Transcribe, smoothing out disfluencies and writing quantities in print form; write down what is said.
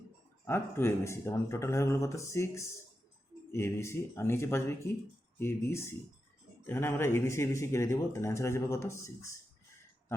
আর two ABC, তার মানে total হয়ে গেলো কত? Six ABC. আর নিচে বাঁচবে কি? এবিসি। এখানে আমরা এবিসি এবিসি কেটে দেবো, তাহলে অ্যান্সার হয়ে যাবে কত? সিক্স।